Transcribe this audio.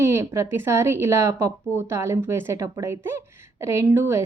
ప్రతిసారి ఇలా పప్పు తాలింపు వేసేటప్పుడు అయితే రెండు.